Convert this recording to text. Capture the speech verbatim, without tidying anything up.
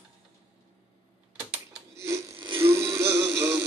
True love.